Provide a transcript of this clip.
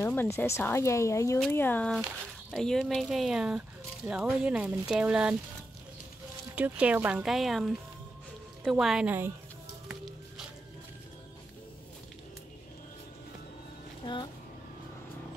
Nữa mình sẽ xỏ dây ở dưới mấy cái lỗ ở dưới này mình treo lên. Trước treo bằng cái quai này. Đó.